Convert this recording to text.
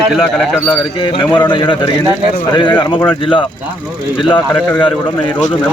జిల్లా కలెక్టర్ గారికి మెమోరాండం ఇవ్వడం జరిగింది. అదేవిధంగా హనుమకొండ జిల్లా కలెక్టర్ గారు కూడా మేము ఈ రోజు.